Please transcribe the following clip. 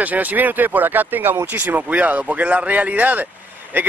Señor, si vienen ustedes por acá, tengan muchísimo cuidado, porque la realidad es que